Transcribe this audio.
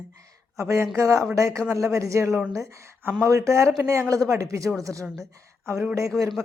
അപ്പോൾ ഞങ്ങൾക്ക് അവിടെയൊക്കെ നല്ല പരിചയമുള്ളതുകൊണ്ട് അമ്മ വീട്ടുകാരെ പിന്നെ ഞങ്ങളിത് പഠിപ്പിച്ച് കൊടുത്തിട്ടുണ്ട്. അവരിവിടെയൊക്കെ വരുമ്പോൾ.